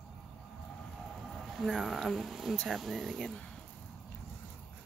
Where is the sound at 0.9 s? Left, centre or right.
Centre.